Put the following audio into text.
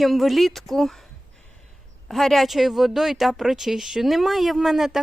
Влітку гарячою водою та прочищу. Немає в мене.